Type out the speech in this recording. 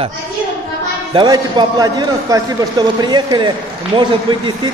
Давайте поаплодируем. Спасибо, что вы приехали. Может быть, действительно.